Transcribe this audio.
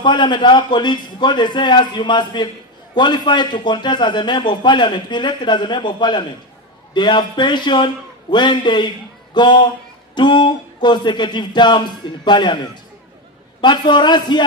Parliament, our colleagues, because they say us, you must be qualified to contest as a member of parliament, be elected as a member of parliament. They have pension when they go 2 consecutive terms in parliament. But for us here,